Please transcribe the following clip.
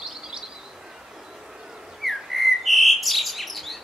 (no speech)